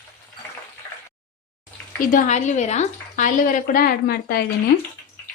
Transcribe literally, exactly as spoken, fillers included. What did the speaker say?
ಇದು aloe vera, aloe vera ಕೂಡ add ಮಾಡ್ತಾ ಇದ್ದೀನಿ.